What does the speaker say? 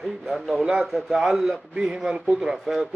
لأنه لا تتعلق بهما القدرة فيكون.